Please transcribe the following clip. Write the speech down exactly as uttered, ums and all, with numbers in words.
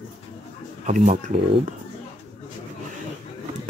المطلوب.